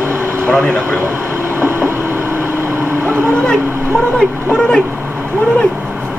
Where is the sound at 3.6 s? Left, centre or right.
Right.